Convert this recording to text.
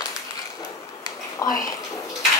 Oj.